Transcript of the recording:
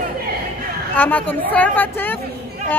I'm a conservative.